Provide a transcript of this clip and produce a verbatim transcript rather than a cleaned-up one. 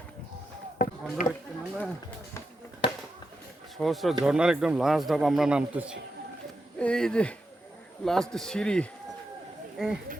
সহস্র ঝর্ণার একদম লাস্ট ধাপ আমরা নামতেছি। এই যে লাস্ট সিঁড়ি।